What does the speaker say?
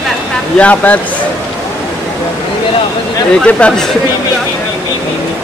या पेप्स, एक ही पेप्स।